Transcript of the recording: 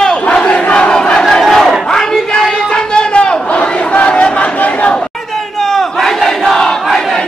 हामी कहीँ जाँदैनौँ।